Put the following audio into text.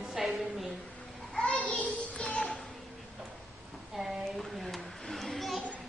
Saving me. Amen.